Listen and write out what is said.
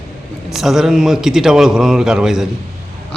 साधारण मग किती टवाळखोरांवर कारवाई झाली?